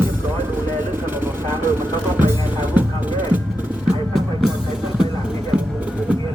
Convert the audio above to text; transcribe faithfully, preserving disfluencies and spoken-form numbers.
เรียบร้อยดูแลเรื่องถนนหนทางเออมันก็ต้องไปไงทางร่วมทางแยกใครต้องไปก่อนใครต้องไปหลังเนี่ยอย่างลุงผมเรียน